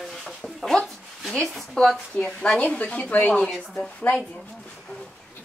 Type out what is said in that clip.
Вот есть платки, на них духи твоей невесты. Найди.